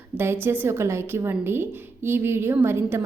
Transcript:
దయచేసి ఒక లైక్ ఇవ్వండి. ఈ వీడియో మరింత.